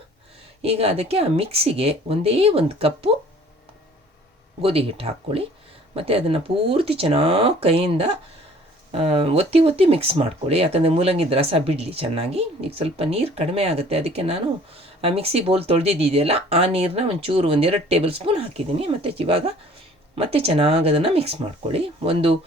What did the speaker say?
ಈಗ ಅದಕ್ಕೆ ಆ ಮಿಕ್ಸಿಗೆ ಒಂದೇ ಒಂದು ಕಪ್ಪು ಗೋಧಿ ಹಿಟ್ಟು ಹಾಕ್ಕೊಳ್ಳಿ. ಮತ್ತು ಅದನ್ನು ಪೂರ್ತಿ ಚೆನ್ನಾಗಿ ಕೈಯಿಂದ ಒತ್ತಿ ಒತ್ತಿ ಮಿಕ್ಸ್ ಮಾಡ್ಕೊಳ್ಳಿ, ಯಾಕಂದರೆ ಮೂಲಂಗಿದ ರಸ ಬಿಡಲಿ ಚೆನ್ನಾಗಿ. ಈಗ ಸ್ವಲ್ಪ ನೀರು ಕಡಿಮೆ ಆಗುತ್ತೆ, ಅದಕ್ಕೆ ನಾನು ಆ ಮಿಕ್ಸಿ ಬೌಲ್ ತೊಳೆದಿದ್ದೆಯಲ್ಲ ಆ ನೀರನ್ನ ಒಂಚೂರು ಒಂದೆರಡು ಟೇಬಲ್ ಸ್ಪೂನ್ ಹಾಕಿದ್ದೀನಿ. ಮತ್ತು ಇವಾಗ ಮತ್ತೆ ಚೆನ್ನಾಗಿ ಅದನ್ನು ಮಿಕ್ಸ್ ಮಾಡ್ಕೊಳ್ಳಿ. ಒಂದು.